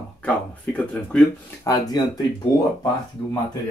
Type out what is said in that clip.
Calma, fica tranquilo. Adiantei boa parte do material.